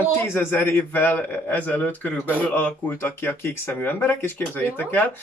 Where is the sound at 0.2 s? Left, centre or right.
Left.